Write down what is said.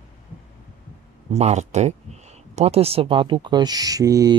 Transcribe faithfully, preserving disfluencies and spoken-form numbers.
Marte poate să vă aducă și